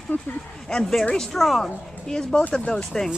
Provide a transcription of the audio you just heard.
And very strong. He is both of those things.